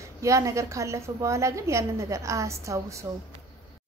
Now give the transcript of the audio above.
ያ ነገር ካለፈ በኋላ ግን ያንን ነገር አያስታውሰውም።